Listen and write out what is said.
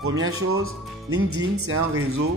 Première chose, LinkedIn, c'est un réseau.